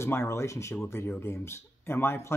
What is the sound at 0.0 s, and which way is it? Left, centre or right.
Speech, left.